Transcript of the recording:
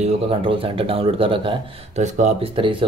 Vivo का control centre download कर रखा है। तो इसको आप इस तरीके से।